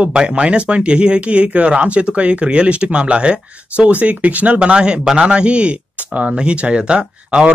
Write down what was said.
Minus point यही है कि एक राम सेतु का एक रियलिस्टिक मामला है, सो उसे एक फिक्शनल बनाना ही नहीं चाहिए था। और।